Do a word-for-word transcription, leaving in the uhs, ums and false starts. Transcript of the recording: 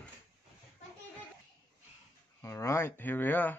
Alright, here we are.